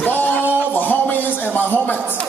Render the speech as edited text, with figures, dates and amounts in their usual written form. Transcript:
All the homies and my homettes.